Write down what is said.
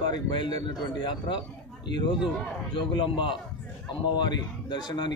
తారీఖు బయలుదేరినటువంటి యాత్ర ఈరోజు జోగులాంబ అమ్మవారి దర్శనానికి.